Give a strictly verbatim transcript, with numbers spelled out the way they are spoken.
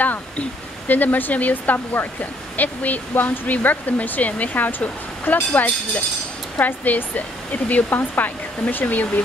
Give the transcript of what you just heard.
Down, then the machine will stop work. If we want to rework the machine, we have to clockwise press this, it will bounce back. The machine will.